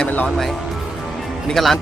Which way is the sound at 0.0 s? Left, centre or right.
Left.